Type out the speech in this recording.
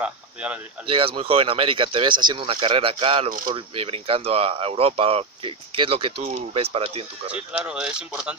Apoyar al Llegas muy joven a América, te ves haciendo una carrera acá, a lo mejor brincando a Europa. ¿Qué es lo que tú ves para ti en tu carrera? Sí, claro, es importante.